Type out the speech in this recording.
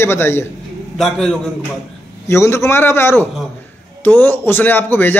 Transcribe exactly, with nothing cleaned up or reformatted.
ये बताइए। डॉक्टर योगेंद्र कुमार। योगेंद्र कुमार आप आर ओ? हाँ। तो उसने आपको भेजा।